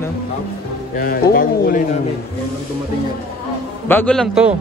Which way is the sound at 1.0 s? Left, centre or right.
Left.